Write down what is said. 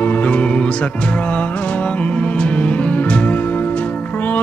ดูสักครั้ง เพราะ